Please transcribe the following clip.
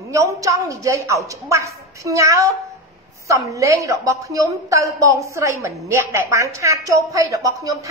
ខ្ញុំចង់និយាយឲ្យច្បាស់ផ្ញើសំឡេងរបស់ខ្ញុំទៅបងស្រីម្នាក់ដែលបានឆាតចូលភ័យរបស់ខ្ញុំ។